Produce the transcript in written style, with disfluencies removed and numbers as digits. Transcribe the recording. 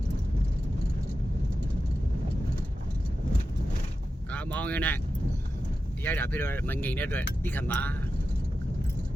ကားမောင်းရင်းနဲ့ရိုက်တာဖြစ်တော့မငိန်တဲ့အတွက်တိခါပါ။